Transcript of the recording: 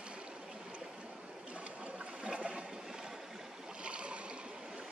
(no speech)